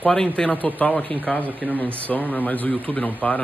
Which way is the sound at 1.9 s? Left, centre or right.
Left.